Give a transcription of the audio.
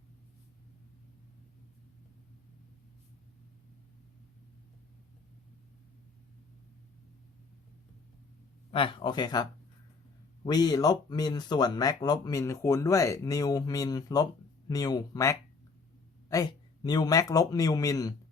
อ่ะโอเคครับ v ลบ min ส่วน max ลบ min คูณด้วย new min ลบ new max เอ้ย new max ลบ new min.